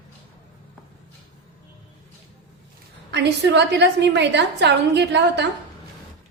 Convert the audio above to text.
आणि सुरुवातीलाच मी मैदा चाळून घेतला होता.